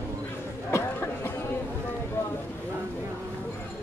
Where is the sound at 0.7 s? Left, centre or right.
Left.